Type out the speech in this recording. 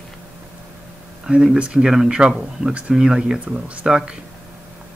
I think this can get him in trouble. Looks to me like he gets a little stuck.